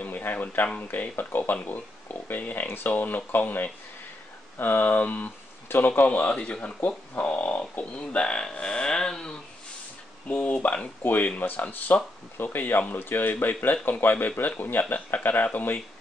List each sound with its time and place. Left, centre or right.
0.0 s speech: left
11.0 s speech: left